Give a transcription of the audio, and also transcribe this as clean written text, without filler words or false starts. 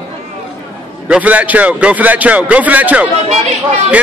Go for that choke. Go for that choke. Go for that choke. Get